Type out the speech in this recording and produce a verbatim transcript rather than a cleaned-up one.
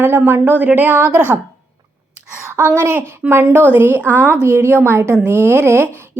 മണ്ഡോദരിയുടെ ആഗ്രഹം. അങ്ങനെ മണ്ഡോദരി ആ വീഡിയോമായിട്ട് നേരെ.